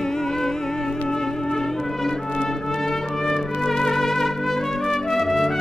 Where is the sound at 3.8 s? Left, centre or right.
Centre.